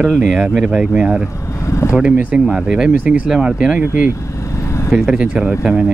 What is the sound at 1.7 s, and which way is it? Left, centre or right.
Vehicle, left.